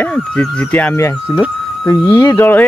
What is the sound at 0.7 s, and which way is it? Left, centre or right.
Speech, centre.